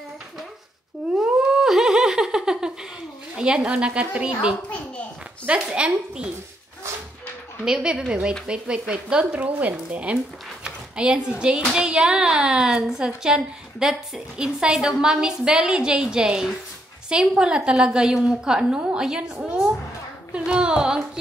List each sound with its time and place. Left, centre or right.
1.2 s laughter: centre
3.3 s a woman's voice: centre
4.6 s a sound: centre
5.5 s a woman's voice: centre
7.6 s a woman's voice: centre
20.3 s a sound: centre